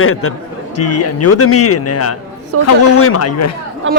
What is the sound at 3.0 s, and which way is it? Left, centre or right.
Speech, left.